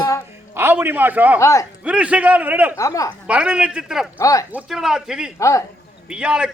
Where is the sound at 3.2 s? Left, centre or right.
Right.